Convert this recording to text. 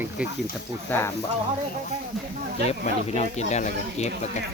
ก็กินตะปูสามบ่ เก็บบัดนี้พี่น้อง กินแล้วแล้วก็เก็บ แล้วก็